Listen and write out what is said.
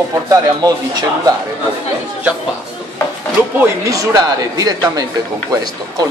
Portare a mo' di cellulare proprio, già fatto, lo puoi misurare direttamente con questo, con